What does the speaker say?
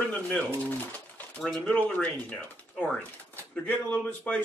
In the middle. We're in the middle of the range now. Orange. They're getting a little bit spicy.